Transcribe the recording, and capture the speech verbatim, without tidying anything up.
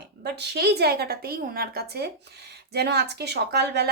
But সেই জায়গাটাতেই ওনার কাছে যেন আজকে সকালবেলা।